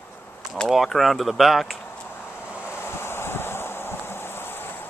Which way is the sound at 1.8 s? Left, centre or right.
Left.